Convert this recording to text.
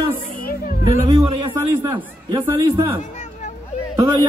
De la víbora ya están listas, ya están listas. Todavía.